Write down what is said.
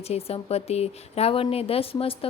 છે. સંપત્તિ રાવણને 10 મસ્તક.